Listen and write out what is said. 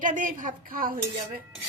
এটা দিয়েই ভাত খাওয়া হয়ে যাবে।